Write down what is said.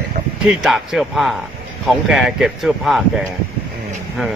ที่ตากเสื้อผ้าของแกเก็บเสื้อผ้าแก